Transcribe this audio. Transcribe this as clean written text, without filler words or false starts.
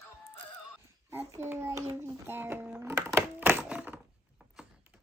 Открываю видео.